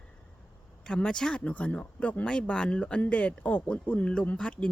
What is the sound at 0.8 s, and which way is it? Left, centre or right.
Speech, centre.